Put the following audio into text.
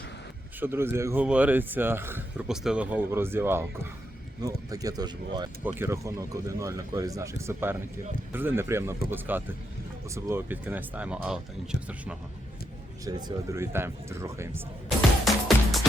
Що, друзі, як говориться, пропустили гол в роздівалку. Ну, таке теж буває. Поки рахунок 1-0 на користь наших суперників. Завжди неприємно пропускати, особливо під кінець тайму, але то нічого страшного. Ще цього другий тайм, рухаємося.